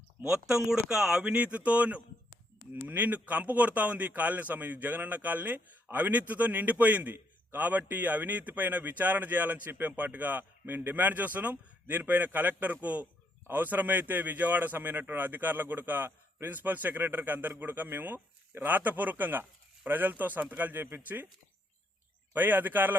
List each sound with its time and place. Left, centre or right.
0.3 s speech: centre
1.2 s speech: right
22.3 s speech: right